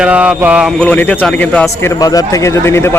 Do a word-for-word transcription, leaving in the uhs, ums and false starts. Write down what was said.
যারা বা আমগুলো নিতে চান কিন্তু আজকের বাজার থেকে যদি নিতে পারেন।